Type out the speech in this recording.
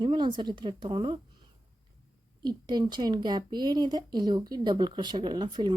ಮೇಲೆ ಒಂದ್ಸರಿ ಥ್ರೆಡ್ ತೊಗೊಂಡು ಈ 10 ಚೈನ್ ಗ್ಯಾಪ್ ಏನಿದೆ ಇಲ್ಲಿ ಹೋಗಿ ಡಬಲ್ ಕ್ರೋಶಗಳನ್ನ ಫಿಲ್.